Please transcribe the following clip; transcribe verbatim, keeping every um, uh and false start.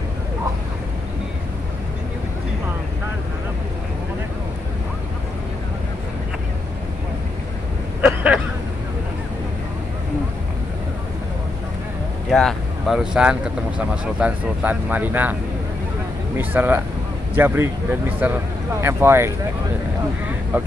Ya, barusan ketemu sama Sultan Sultan Madinah, Mister Jabri dan Mister Empoy. Oke.